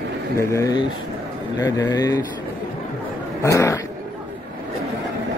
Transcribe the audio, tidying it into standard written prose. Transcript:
Jai Jayesh, Jai Jayesh.